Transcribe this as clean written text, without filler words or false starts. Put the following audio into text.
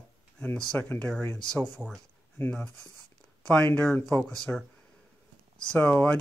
and the secondary and so forth, and the finder and focuser. So I